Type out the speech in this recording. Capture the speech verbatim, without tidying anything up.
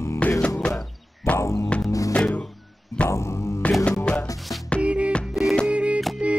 Do, bum, do, bum, do.